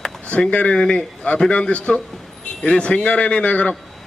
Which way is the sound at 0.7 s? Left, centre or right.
Left.